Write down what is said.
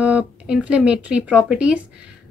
inflammatory properties.